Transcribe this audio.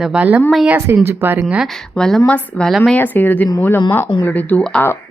வளமையாக செஞ்சு பாருங்கள். வளமையாக செய்கிறதின் மூலமாக உங்களுடைய துஆ.